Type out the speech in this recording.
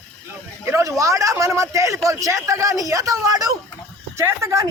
ఈరోజు వాడా మనమా తేలిపోవాలి. చేతగాని ఎదవాడు, చేతగాని.